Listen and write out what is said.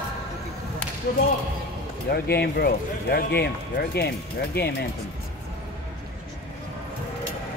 Your game, bro. Your game. Your game. Your game, Anthony.